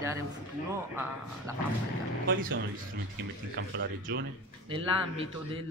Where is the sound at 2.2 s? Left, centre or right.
Right.